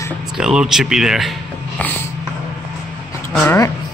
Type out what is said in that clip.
It's got a little chippy there. All right.